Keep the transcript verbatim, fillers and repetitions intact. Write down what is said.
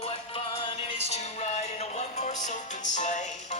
What fun it is to ride in a one-horse open sleigh.